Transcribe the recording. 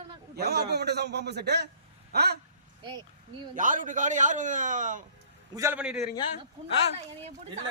எவன் அப்பா மட்டும் பம்பு செட்டு? ஆ? ஏய், நீ வந்து யார் வீட்டு காடு யார் வந்து உஜால் பண்ணிட்டு இருக்கீங்க? புண்ணா என்னைய போட்டு.